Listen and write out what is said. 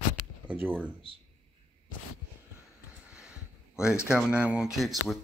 of Jordans. Well, it's Calvin 91 Kicks with